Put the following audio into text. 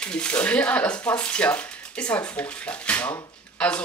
Siehste, ja, das passt ja. Ist halt Fruchtfleisch, ne? Also.